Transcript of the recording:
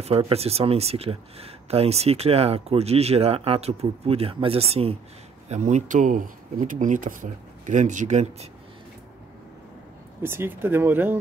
A flor parece só uma encíclia. Tá, encíclia cordigera atropurpurea, mas assim, é muito bonita a flor. Grande, gigante. Esse aqui que tá demorando.